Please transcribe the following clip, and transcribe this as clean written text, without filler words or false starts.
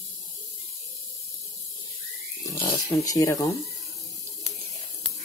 ஒரு அரை ஸ்பூன் சீரகம்.